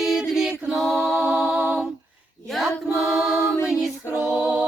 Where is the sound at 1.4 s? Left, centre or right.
Right.